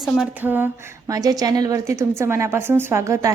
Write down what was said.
समर्थ. माझ्या चॅनलवरती तुमचं मनापासून स्वागत आहे.